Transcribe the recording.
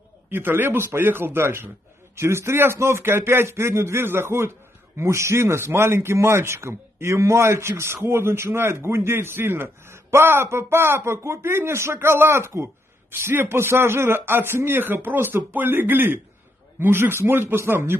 И троллейбус поехал дальше. Через три остановки опять в переднюю дверь заходит мужчина с маленьким мальчиком. И мальчик сходу начинает гундеть сильно. «Папа, папа, купи мне шоколадку!» Все пассажиры от смеха просто полегли. Мужик смотрит по сторонам, не